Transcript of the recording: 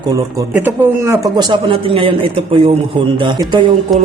Color code. Ito pong pag-usapan natin ngayon, ito po yung Honda. Ito yung color